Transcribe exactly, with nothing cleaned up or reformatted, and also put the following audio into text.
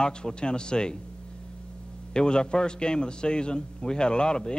Knoxville, Tennessee. It was our first game of the season. We had a lot of